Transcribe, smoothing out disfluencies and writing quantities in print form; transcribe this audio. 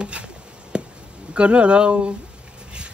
Cấn ở đâu?